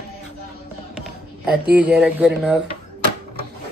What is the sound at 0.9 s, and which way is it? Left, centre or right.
Music, centre.